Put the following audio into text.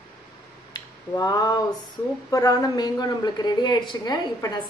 Wow, சூப்பரான mango நம்மளுக்கு ready ஆயிடுச்சுங்க. இப்போ நான்